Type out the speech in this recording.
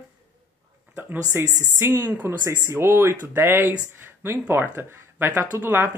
Não sei se 5, não sei se 8, 10, não importa. Vai estar tudo lá.